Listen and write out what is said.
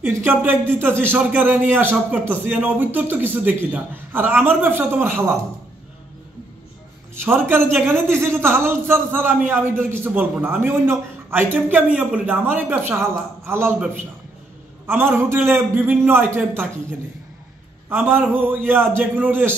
Income tax দিতেছি, সরকারে নিয়ে সব করতেছি, এখানে অবৈধ তো কিছু দেখি না। আর আমার ব্যবসা তোমার হালাল, সরকারে যেখানে দিছে এটা তো হালাল। স্যার আমি কিছু বলবো না, আমি অন্য আইটেমকে আমি ইয়ে বলি না। আমার এই ব্যবসা হালাল ব্যবসা। আমার হোটেলে বিভিন্ন আইটেম থাকে এখানে, আমার ইয়া যে কোনো।